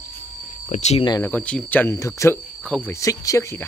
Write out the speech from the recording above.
Con chim này là con chim trần thực sự, không phải xích chiếc gì cả.